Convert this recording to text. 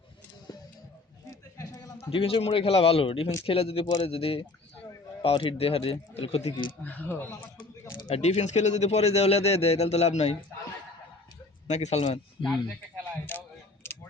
ডিফেন্সের মোড়ে খেলা ভালো, ডিফেন্স খেলে যদি পরে যদি পাওয়ার হিট দিয়ে হারে তাহলে ক্ষতি কি? আর ডিফেন্স খেলে যদি পরে দেওয়া দেয় দেয় তাহলে তো লাভ নাই, নাকি সালমান? হুম।